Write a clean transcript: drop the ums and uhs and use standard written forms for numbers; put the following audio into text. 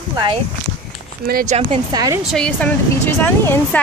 Life. I'm going to jump inside and show you some of the features on the inside.